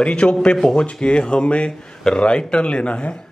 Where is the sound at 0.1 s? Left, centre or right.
Left.